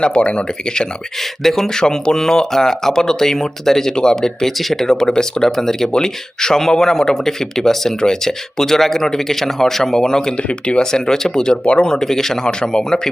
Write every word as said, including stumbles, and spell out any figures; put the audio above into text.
না পরে নোটিফিকেশান হবে? দেখুন, সম্পূর্ণ আপাতত এই মুহূর্তে দাঁড়িয়ে যেটুকু আপডেট পেয়েছি সেটার উপরে বেস করে আপনাদেরকে বলি, সম্ভাবনা মোটামুটি ফিফটি পার্সেন্ট রয়েছে। পুজোর আগে নোটিফিকেশান হওয়ার সম্ভাবনাও কিন্তু ফিফটি পার্সেন্ট রয়েছে, পুজোর পরও নোটিফিকেশান হওয়ার সম্ভাবনা।